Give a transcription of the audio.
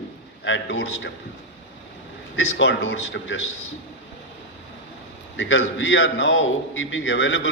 at doorstep. This is called doorstep justice. Because we are now keeping available.